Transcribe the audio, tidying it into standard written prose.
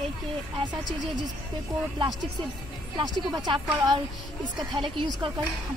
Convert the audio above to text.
एक ऐसा चीज़ है जिस पे को प्लास्टिक को बचा कर और इसका थैले की यूज़ कर कर हम।